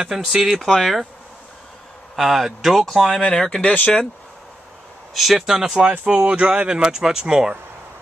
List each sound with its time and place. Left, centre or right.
0.2 s speech: centre
0.6 s speech: centre
2.1 s speech: centre
3.2 s speech: centre
5.1 s speech: centre
5.5 s speech: centre